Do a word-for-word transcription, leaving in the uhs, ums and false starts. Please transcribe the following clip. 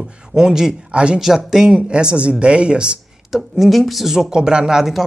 onde a gente já tem essas ideias, então ninguém precisou cobrar nada. Então